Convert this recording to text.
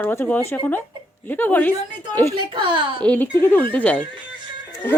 বছর বয়স এখনো লেখা পড়িস। লেখা। এই লিখতে কিন্তু উল্টে যায়।